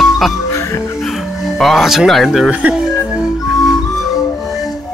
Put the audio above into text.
아, 장난 아닌데.